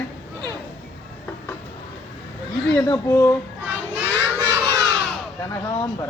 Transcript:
இது என்ன பூ? கனகாம்பரம்.